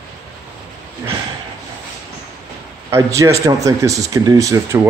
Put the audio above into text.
I just don't think this is conducive to